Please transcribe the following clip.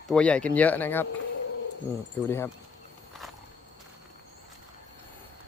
ตัวใหญ่กันเยอะนะครับ นี่ดูดิครับ